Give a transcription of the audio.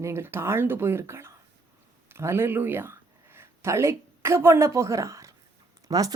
நீங்கள் தாழ்ந்து போயிருக்கலாம். அல்லேலூயா. தழைக்க பண்ண போகிறார்.